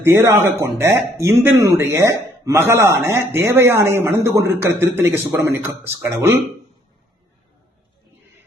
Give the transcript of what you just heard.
தேராக கொண்ட இந்திரனுடைய மகளான தேவயானையை மணந்து கொண்டிருக்கிற திருத்தணிகை சுப்பிரமணிய கடவுள்.